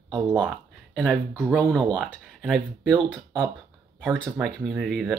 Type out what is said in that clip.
a lot, and I've grown a lot, and I've built up parts of my community that